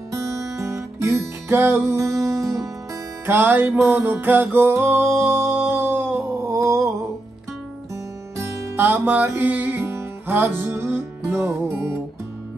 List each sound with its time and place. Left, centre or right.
0.1 s music: right
3.3 s music: right
6.5 s a sound: right
7.9 s music: right
8.8 s music: right